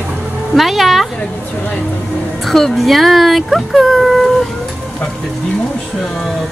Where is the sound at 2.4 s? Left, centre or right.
Centre.